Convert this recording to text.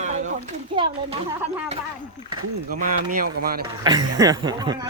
ของกินเพียบเลยนะ หน้าบ้าน กุ้งก็มา แมวก็มาเนี่ย